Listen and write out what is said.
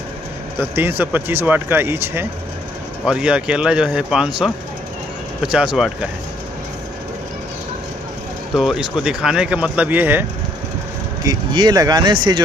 तो 325 वाट का ईच है और ये अकेला जो है 550 वाट का है। तो इसको दिखाने का मतलब ये है कि ये लगाने से जो